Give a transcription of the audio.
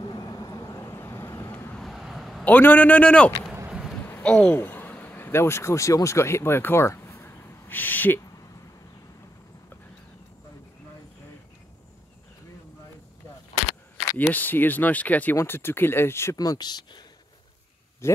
Oh, no, no, no, no, no! Oh, that was close. He almost got hit by a car. Shit. Yes, he is nice cat. He wanted to kill chipmunks.